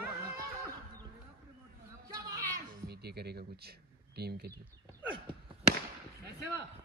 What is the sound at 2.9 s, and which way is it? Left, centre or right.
Speech, right.